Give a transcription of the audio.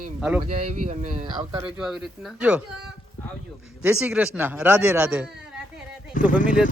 હાલો. મજા આવી અને આવતા રહેજો આવી રીતના. જો, જય શ્રી કૃષ્ણ, રાધે રાધે. તો ફેમિલી.